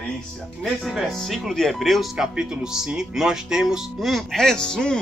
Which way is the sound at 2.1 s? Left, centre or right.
Centre.